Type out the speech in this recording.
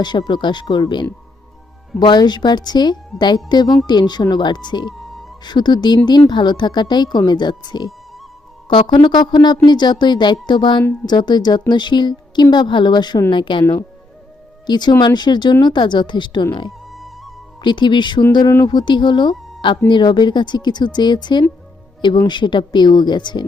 প্রকাশ করবেন। বয়স বাড়ছে, দায়িত্ব এবং টেনশনও বাড়ছে, শুধু দিন দিন ভালো থাকাটাই কমে যাচ্ছে। কখনো কখনো আপনি যতই দায়িত্ববান, যতই যত্নশীল কিংবা ভালোবাসুন না কেন, কিছু মানুষের জন্য তা যথেষ্ট নয়। পৃথিবীর সুন্দর অনুভূতি হলো আপনি রবের কাছে কিছু চেয়েছেন এবং সেটা পেয়েও গেছেন।